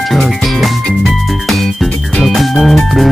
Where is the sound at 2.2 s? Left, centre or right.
Centre.